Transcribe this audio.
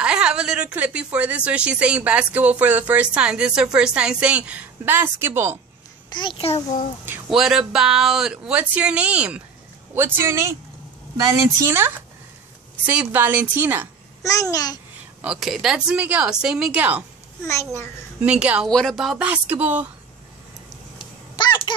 I have a little clip before this where she's saying basketball for the first time. This is her first time saying basketball. Basketball. What about, what's your name? What's your name? Valentina? Say Valentina. Mana. Okay, that's Miguel. Say Miguel. Mana. Miguel, what about basketball?